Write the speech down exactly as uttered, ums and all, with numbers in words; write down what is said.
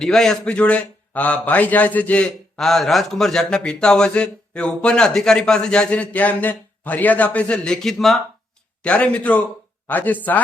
DYSP જોડે આ ભાઈ જાય છે, જે આ રાજકુમાર જાટના પિતા હોય છે, એ ઉપરના અધિકારી પાસે જાય છે અને ત્યાં એમને ફરિયાદ આપે છે લેખિતમાં. ત્યારે મિત્રો, આજે સાત.